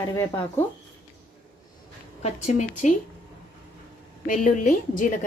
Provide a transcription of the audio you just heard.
కరివేపాకు, పచ్చిమిర్చి, వెల్లుల్లి, జీలకర్ర.